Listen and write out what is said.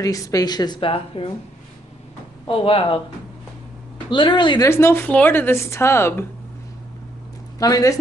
Pretty spacious bathroom. Oh wow. Literally, there's no floor to this tub. I mean, there's